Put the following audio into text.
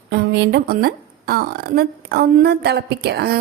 വീണ്ടും ഒന്ന് തിളപ്പിക്കുക.